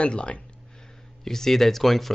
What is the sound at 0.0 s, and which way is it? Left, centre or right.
Speech, left.